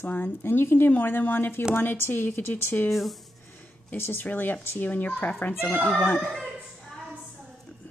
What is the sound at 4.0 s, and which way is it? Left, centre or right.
Speech, left.